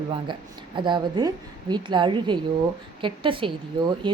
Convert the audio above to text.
சொல்லுவாங்க. அதாவது வீட்டில் அழுகையோ கெட்ட செய்தியோ.